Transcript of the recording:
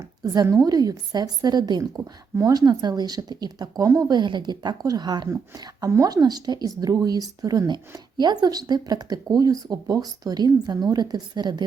Занурюю все всерединку. Можна залишити і в такому вигляді також гарно, а можна ще і з другої сторони. Я завжди практикую з обох сторін занурити всерединку.